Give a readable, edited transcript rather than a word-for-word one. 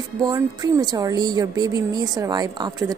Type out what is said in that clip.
If born prematurely, your baby may survive after the